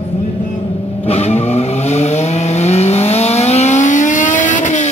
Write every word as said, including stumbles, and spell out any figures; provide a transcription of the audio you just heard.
Liter.